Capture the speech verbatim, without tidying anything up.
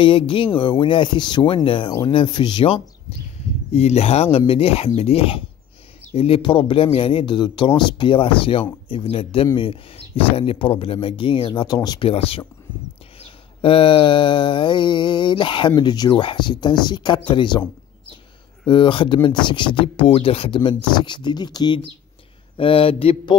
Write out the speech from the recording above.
ياكي وين تيسون en infusion يلها مليح مليح les problèmes يعني de transpiration. بنادم يسألني problème كي la transpiration. آه يلحم الجروح، c'est un cicatrisant. خدمت سكس des poudres، خدمت سكس des liquides، آه des.